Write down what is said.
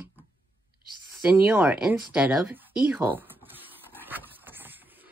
Senor instead of hijo.